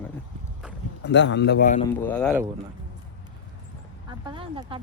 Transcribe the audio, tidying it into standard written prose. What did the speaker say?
அந்த வாகனம் அதால் போனாங்க. அப்பதான் அந்த.